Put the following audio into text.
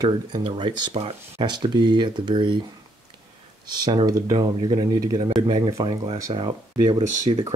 In the right spot. Has to be at the very center of the dome. You're going to need to get a good magnifying glass out, be able to see the